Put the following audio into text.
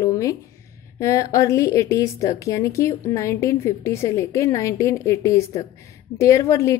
में early 80s तक, यानी कि 1950 से लेके 1980s तक। There were.